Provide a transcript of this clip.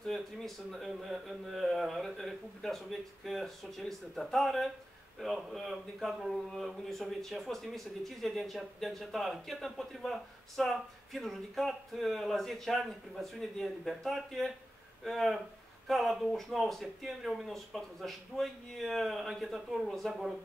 Trimis în Republica Sovietică Socialistă Tatară, din cadrul Uniunii Sovietice. A fost emisă decizia de a înceta ancheta împotriva sa, fiind judecat la 10 ani privațiune de libertate, ca la 29 septembrie 1942, anchetatorul.